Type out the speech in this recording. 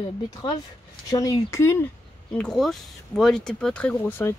Betterave, j'en ai eu qu'une, une grosse. Bon, elle était pas très grosse, hein, elle